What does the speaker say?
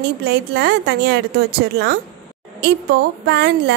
பிளேட்டில் தனியாக எடுத்து வச்சிடலாம். இப்போது பேனில்